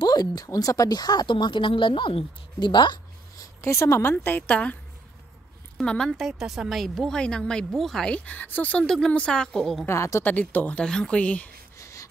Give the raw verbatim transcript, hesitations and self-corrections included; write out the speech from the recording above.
Pod, unsa pa diha atong mga kinahanglanon, di ba? Kaysa mamantay ta, mamantay ta sa may buhay ng may buhay, susundog na mo sa ako. Oh. Ato ta dito, daghan ko'y.